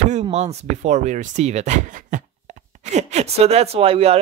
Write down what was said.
2 months before we receive it. So that's why we are